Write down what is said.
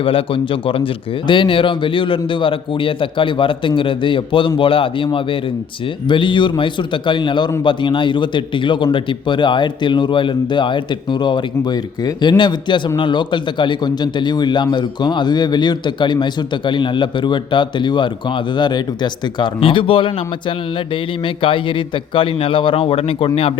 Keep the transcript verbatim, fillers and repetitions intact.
விலை கொஞ்சம் குறைஞ்சிருக்கு. அதே நேரம் வெளியூர்லேருந்து வரக்கூடிய தக்காளி வரத்துங்கிறது எப்போதும் போல அதிகமாகவே இருந்துச்சு. வெளியூர் மைசூர் தக்காளி நிலவரம்னு பார்த்தீங்கன்னா இருபத்தெட்டு கிலோ கொண்ட டிப்பர் ஆயிரத்தி எழுநூறுவாயிலிருந்து ஆயிரத்தி எட்நூறுவா வரைக்கும் போயிருக்கு. என்ன வித்தியாசம்னா லோக்கல் தக்காளி கொஞ்சம் தெளிவு இல்லாமல் இருக்கும். அதுவே வெளியூர் தக்காளி, மைசூர் தக்காளி நல்ல பெருவெட்டா தெளிவாக இருக்கும். அதுதான் ரேட் வித்தியாசத்துக்கு காரணம். இது போல நம்ம சேனலில் டெய்லியுமே காய்கறி தக்காளி நிலவரம் உடனே உடனே.